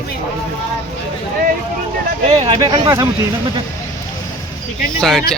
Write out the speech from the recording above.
6च्या.